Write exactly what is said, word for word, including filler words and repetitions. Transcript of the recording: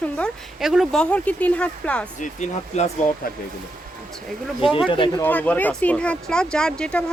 সুন্দর। এগুলো বহর কি তিন হাত প্লাস? জি, তিন হাত প্লাস বহর থাকবে এগুলো। আচ্ছা, এগুলো বহর কিন্তু থাকবে তিন হাত প্লাস। যার যেটা।